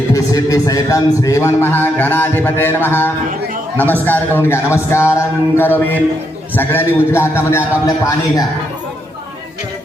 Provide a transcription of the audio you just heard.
सिद्धी सहितं श्रीमन महागणाधिपते नमः. नमस्कार करून घ्या. नमस्कारं करोमि. सगळ्यांनी उजव्या हातामध्ये आपापल्या पाणी घ्या.